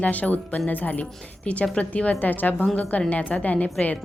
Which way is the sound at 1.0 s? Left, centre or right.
Left.